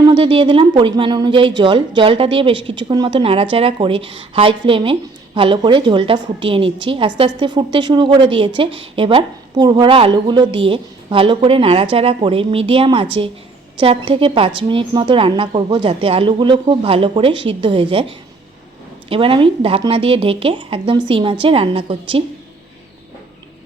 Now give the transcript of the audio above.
মধ্যে দিয়ে দিলাম পরিমাণ অনুযায়ী জল। জলটা দিয়ে বেশ কিছুক্ষণ মতো নাড়াচাড়া করে হাই ফ্লেমে ভালো করে ঝোলটা ফুটিয়ে নিচ্ছি। আস্তে আস্তে ফুটতে শুরু করে দিয়েছে। এবার পুরভরা আলুগুলো দিয়ে ভালো করে নাড়াচাড়া করে মিডিয়াম আঁচে 4 থেকে 5 মিনিট মতো রান্না করব, যাতে আলুগুলো খুব ভালো করে সিদ্ধ হয়ে যায়। এবার আমি ঢাকনা দিয়ে ঢেকে একদম সিম আঁচে রান্না করছি।